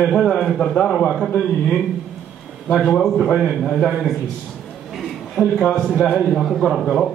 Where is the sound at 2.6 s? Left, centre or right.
Centre.